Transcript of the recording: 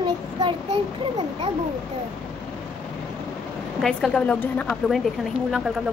Mix करते हैं, फिर बनता है भूत। गाइस कल का व्लॉग जो है ना आप लोगों ने देखना नहीं भूलना। कल का व्लॉग।